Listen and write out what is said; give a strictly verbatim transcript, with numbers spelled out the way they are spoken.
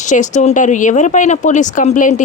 చేస్తూ ఉంటారు. ఎవరిపైన పోలీస్ కంప్లైంట్.